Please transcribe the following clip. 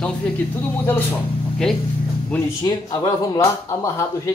Então fica aqui tudo um modelo só, ok? Bonitinho. Agora vamos lá amarrar do jeito.